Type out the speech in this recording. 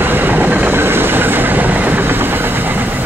(no speech)